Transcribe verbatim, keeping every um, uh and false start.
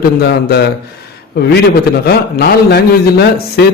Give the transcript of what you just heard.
இருந்த அந்த வீடியோ பார்த்தீங்கன்னாக்கா நாலு லாங்குவேஜில் சேர்த்து.